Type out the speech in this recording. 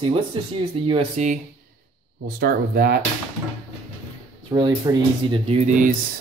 See, let's just use the USC. We'll start with that. It's really pretty easy to do these.